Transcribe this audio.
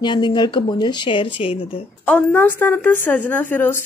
ഞാൻ നിങ്ങൾക്ക് മുന്നിൽ ഷെയർ ചെയ്യുന്നത്. ഒന്നാം സ്ഥാനത്ത് സജ്ന ഫിറോസ്.